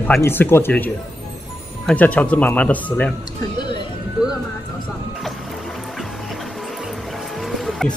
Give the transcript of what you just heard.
盘一次过解决。看一下乔治妈妈的食量。很饿哎，你不饿吗？早上。你。